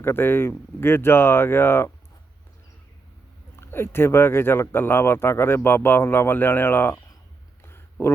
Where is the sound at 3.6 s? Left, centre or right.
Left.